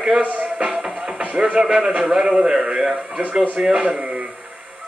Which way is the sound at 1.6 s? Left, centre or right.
Centre.